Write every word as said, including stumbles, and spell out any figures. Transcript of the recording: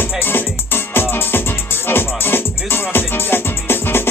Text me, uh, she's the forerunner. And this is what I'm saying. You got to be.